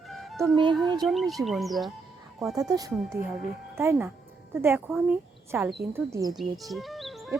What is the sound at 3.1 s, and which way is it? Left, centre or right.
Speech, right.